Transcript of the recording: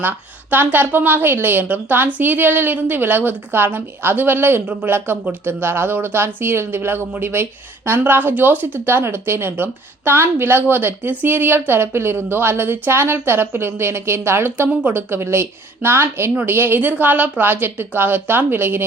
தான் கர்ப்பமாக இல்லை என்றும் தான் சீரியலில் இருந்து விலகுவதற்கு காரணம் அதுவல்ல என்றும் விளக்கம் கொடுத்திருந்தார். அதோடு தான் சீரியலிருந்து விலகும் முடிவை நன்றாக யோசித்துத்தான் எடுத்தேன் என்றும் தான் விலகுவதற்கு சீரியல் தரப்பில் இருந்தோ அல்லது சேனல் தரப்பில் இருந்தோ எனக்கு எந்த அழுத்தமும் கொடுக்கவில்லை. நான் என்னுடைய எதிர்கால ப்ராஜெக்டுக்காகத்தான் விலகினேன்.